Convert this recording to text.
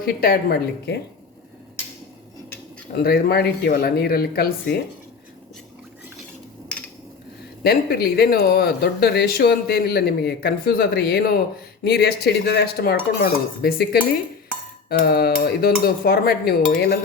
ಹಿಟ್ಟು ಆ್ಯಡ್ ಮಾಡಲಿಕ್ಕೆ, ಅಂದರೆ ಇದು ಮಾಡಿಟ್ಟಿವಲ್ಲ ನೀರಲ್ಲಿ ಕಲಸಿ. ನೆನಪಿರಲಿ, ಇದೇನು ದೊಡ್ಡ ರೇಷೋ ಅಂತೇನಿಲ್ಲ. ನಿಮಗೆ ಕನ್ಫ್ಯೂಸ್ ಆದರೆ ಏನು ನೀರು ಎಷ್ಟು ಹಿಡಿತದೆ ಅಷ್ಟು ಮಾಡ್ಕೊಂಡು ಮಾಡೋದು. ಬೇಸಿಕಲಿ ಇದೊಂದು ಫಾರ್ಮ್ಯಾಟ್. ನೀವು ಏನಂದ್ರೆ.